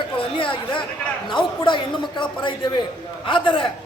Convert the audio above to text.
ಅನ್ಯಾಯ ಆಗಿದೆ. ನಾವು ಕೂಡ ಹೆಣ್ಣು ಮಕ್ಕಳ ಪರ ಇದ್ದೇವೆ. ಆದರೆ.